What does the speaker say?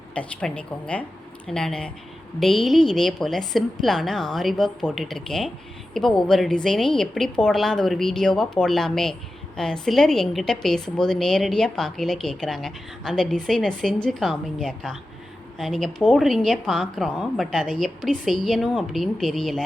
Touch பண்ணிக்கோங்க. நான் daily இதே போல் சிம்பிளான ஆரி ஒர்க் போட்டுட்ருக்கேன். இப்போ ஒவ்வொரு டிசைனையும் எப்படி போடலாம், அதை ஒரு வீடியோவாக போடலாமே. சிலர் எங்கிட்ட பேசும்போது நேரடியாக பார்க்கையில கேட்குறாங்க, அந்த டிசைனை செஞ்சு காமிங்க அக்கா, நீங்கள் போடுறீங்க பார்க்குறோம், பட் அதை எப்படி செய்யணும் அப்படின்னு தெரியலை.